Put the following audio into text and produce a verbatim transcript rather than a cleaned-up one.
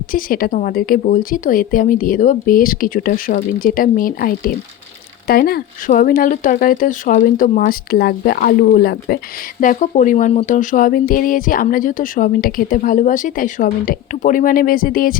সেটা তোমাদেরকে বলছি। তো এতে আমি দিয়ে দেবো বেশ কিছুটা সয়াবিন, যেটা মেন আইটেম, তাই না? সয়াবিন আলুর তরকারিতে সয়াবিন তো মাস্ট লাগবে, আলুও লাগবে। দেখো পরিমাণ মতো সয়াবিন দিয়ে দিয়েছি। আমরা যেহেতু সয়াবিনটা খেতে ভালোবাসি, তাই সয়াবিনটা একটু পরিমাণে বেশি দিয়েছি।